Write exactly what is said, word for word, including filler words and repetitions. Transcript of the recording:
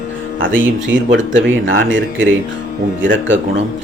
அதையும் சீர்படுத்தவே நான் இருக்கிறேன். உன் இரக்க குணம்.